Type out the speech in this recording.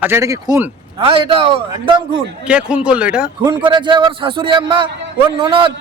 আচ্ছা, এটা কি খুন? হ্যাঁ, এটা একদম খুন। কে খুন করলো এটা? খুন করেছে ওর শাশুড়ি আম্মা, ওর ননদ।